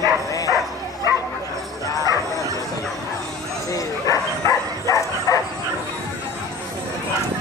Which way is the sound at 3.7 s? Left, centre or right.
Left.